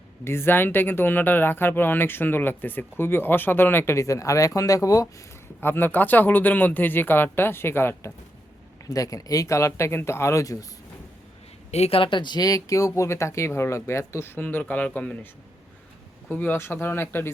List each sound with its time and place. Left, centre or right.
0.3 s speech: left
5.5 s speech: left
8.9 s speech: left
12.0 s speech: left; by 15.3 s centre
16.3 s speech: left